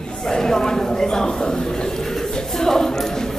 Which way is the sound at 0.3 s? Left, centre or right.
Centre.